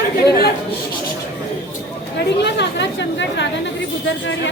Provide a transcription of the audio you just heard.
Gadhinglaj, Agra, Chandgad, Radhanagari, Bhudargad.